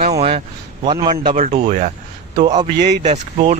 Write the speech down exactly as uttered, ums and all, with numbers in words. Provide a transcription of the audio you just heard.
हुए हैं, one one double two हुआ है। तो अब यही डेस्क बोर्ड।